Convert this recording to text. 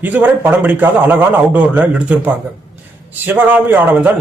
இதுவரை படம் பிடிக்காத அழகான அவுட்டோர்ல எடுத்திருப்பாங்க. சிவகாமி ஆட வந்தால்.